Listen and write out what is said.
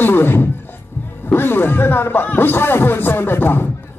Really? Really? Which fire phone sound better?